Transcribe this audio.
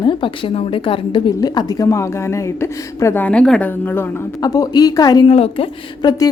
പക്ഷേ നമ്മുടെ current bill അധികമാകാനായിട്ട് പ്രധാന ഘടകങ്ങളുമാണ്. അപ്പോൾ ഈ കാര്യങ്ങളൊക്കെ പ്രത്യേക.